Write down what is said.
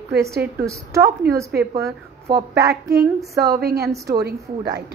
Requested to stop newspaper for packing, serving and storing food items.